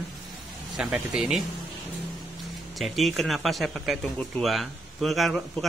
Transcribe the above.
Sampai detik ini. Jadi kenapa saya pakai tungku 2? Bukan.